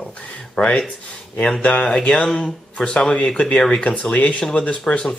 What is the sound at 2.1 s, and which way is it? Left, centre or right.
Speech, left.